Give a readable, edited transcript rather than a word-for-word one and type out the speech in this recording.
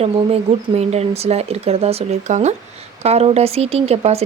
ரொம்பவுமே குட் மெயின்டெனன்ஸில் இருக்கிறதா சொல்லியிருக்காங்க. காரோட சீட்டிங் கெப்பாசிட்டி.